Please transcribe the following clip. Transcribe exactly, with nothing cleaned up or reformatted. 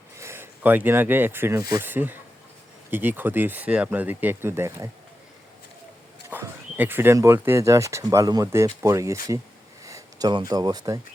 কয়েকদিন আগে অ্যাক্সিডেন্ট করছি, কী কী ক্ষতি হচ্ছে আপনাদেরকে একটু দেখায়। অ্যাক্সিডেন্ট বলতে জাস্ট বালুর মধ্যে পড়ে গেছি চলন্ত অবস্থায়।